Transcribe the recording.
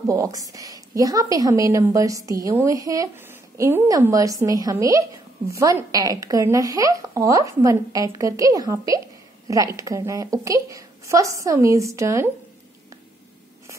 Box. यहाँ पे हमें नंबर्स दिए हुए हैं, इन नंबर्स में हमें 1 ऐड करना है और 1 ऐड करके यहाँ पे राइट करना है। Okay, first sum is done.